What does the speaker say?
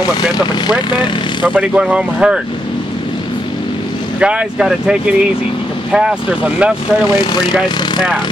With bent up equipment, nobody going home hurt. You guys got to take it easy. You can pass, there's enough straightaways where you guys can pass.